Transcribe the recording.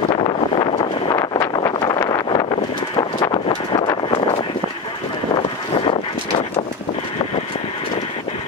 (no speech)